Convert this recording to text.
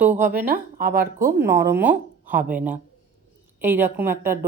হবে না, আবার খুব নরমও হবে না। এই রকম একটা।